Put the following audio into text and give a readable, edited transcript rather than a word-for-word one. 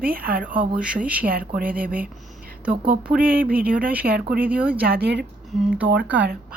আর অবশ্যই শেয়ার করে দেবে। তো কর্পূরের এই ভিডিওটা শেয়ার করে দিও যাদের দরকার।